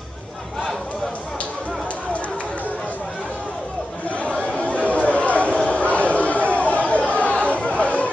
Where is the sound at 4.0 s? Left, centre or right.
Left.